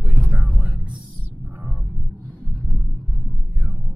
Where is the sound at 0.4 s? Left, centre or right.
Centre.